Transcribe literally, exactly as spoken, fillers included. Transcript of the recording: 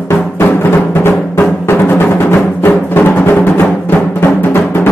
(no speech)